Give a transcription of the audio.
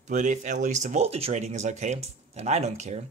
But if at least the voltage rating is okay, then I don't care.